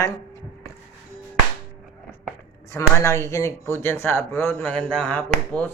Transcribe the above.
Sa mga nakikinig po dyan sa abroad, magandang hapon po.